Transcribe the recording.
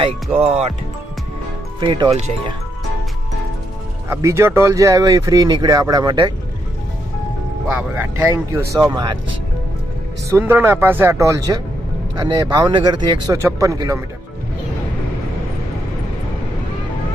My God, free toll છે અહીંયા. આ બીજો ટોલ જે આવ્યો એ ફ્રી નીકળ્યો આપણા માટે. વાહ વાહ, thank you so much. Sundarna પાસે આ ટોલ છે અને ભાવનગરથી 156 કિલોમીટર.